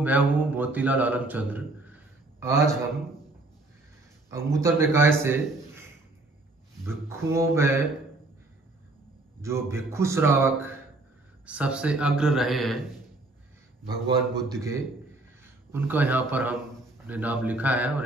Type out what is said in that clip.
मैं हूं मोतीलाल आलमचंद्र। आज हम अंगुत्तर निकाय से भिक्षुओं में जो भिक्षु श्रावक सबसे अग्र रहे हैं भगवान बुद्ध के, उनका यहाँ पर हमने नाम लिखा है। और